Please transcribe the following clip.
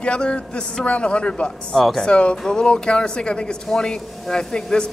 Together, this is around $100. Oh, okay. So the little countersink I think is 20, and I think this